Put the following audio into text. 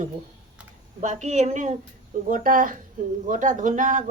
বাকি এমনি গোটা গোটা ধনা।